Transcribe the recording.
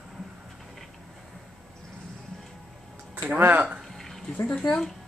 Take him out. Do you think I can?